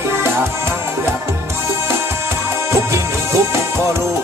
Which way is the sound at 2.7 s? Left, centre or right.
Right.